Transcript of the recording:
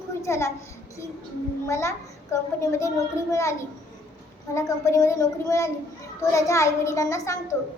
खुश झाला की मला कंपनीमध्ये नोकरी मिळाली, मला कंपनीमध्ये नोकरी मिळाली. तो त्याच्या आईवडिलांना सांगतो.